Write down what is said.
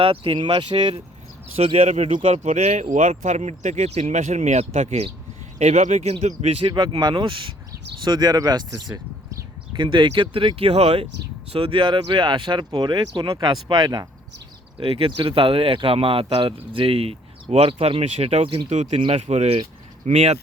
3 মাসের সৌদি আরবে ঢুকার পরে ওয়ার্ক পারমিট থেকে 3 মাসের মেয়াদ থাকে। এইভাবে কিন্তু বেশিরভাগ মানুষ সৌদি আরবে আসতেছে। কিন্তু এই ক্ষেত্রে কি হয়, সৌদি আরবে আসার পরে কোনো কাজ পায় না। এক্ষেত্রে তাদের একামা, তার যেই ওয়ার্ক পারমিট, সেটাও কিন্তু 3 মাস পরে মেয়াদ।